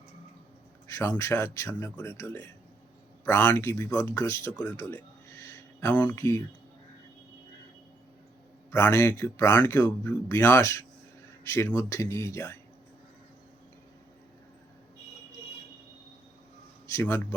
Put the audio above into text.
সংশয়াচ্ছন্ন করে তোলে, প্রাণকে বিপদগ্রস্ত করে তোলে, এমনকি প্রাণকেও বিনাশের মধ্যে নিয়ে যায়। শ্রীমদ্।